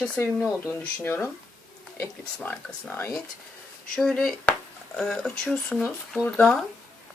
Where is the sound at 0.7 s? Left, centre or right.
Left.